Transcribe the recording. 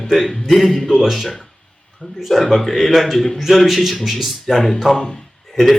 Deli gibi dolaşacak. Güzel bak, eğlenceli, güzel bir şey çıkmış. Yani tam hedef.